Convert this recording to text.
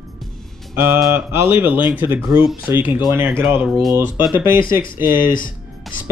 I'll leave a link to the group so you can go in there and get all the rules. But the basics is